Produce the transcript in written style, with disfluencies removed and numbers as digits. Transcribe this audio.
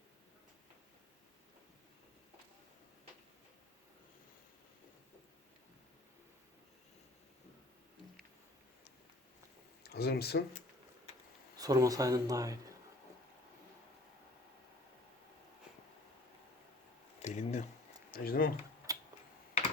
Hazır mısın? Sormasaydın daha iyi. Delindi. Acıdı mı?